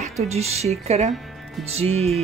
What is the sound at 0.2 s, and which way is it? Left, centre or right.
Speech, right.